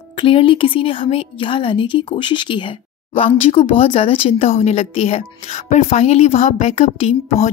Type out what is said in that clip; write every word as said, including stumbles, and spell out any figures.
Clearly किसी ने हमें यहाँ लाने की कोशिश की है। वांगजी को बहुत ज़्यादा चिंता होने लगती है, पर फाइनली वहाँ बैकअप टीम पहुँच।